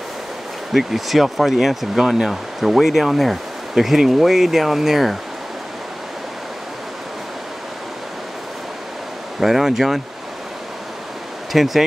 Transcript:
Look, you see how far the ants have gone now. They're way down there. They're hitting way down there. Right on, John. Tense.